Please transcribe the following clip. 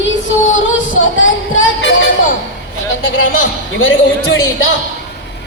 ಮೈಸೂರು ಸ್ವತಂತ್ರ ಗ್ರಾಮ. ಸ್ವತಂತ್ರ ಗ್ರಾಮ, ಇವರಿಗೂ ಹುಚ್ಚುಡಿಯಿತಾ?